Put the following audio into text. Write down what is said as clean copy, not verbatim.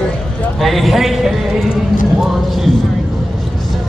Hey, hey, hey, 1, 2.